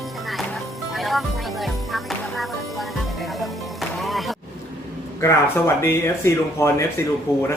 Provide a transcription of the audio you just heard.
จำหน่ายนะครับแล้วก็ไม่เกี่ยวทำให้สุขภาพคนละตัวนะครับ กราบสวัสดี FC ลุงพล FC ลุงภูนะ